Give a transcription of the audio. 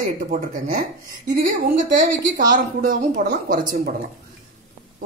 8 போட்டிருக்கேங்க. இதுவே உங்கள் தேவைக்கு காரம் கூடவும் போடலாம், குறைச்சும் போடலாம்.